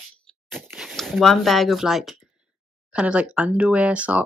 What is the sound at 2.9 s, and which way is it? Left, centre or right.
Speech, right.